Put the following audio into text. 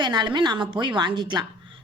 வேணாலுமே நாம் போய் வாங்கிக்கலாம்.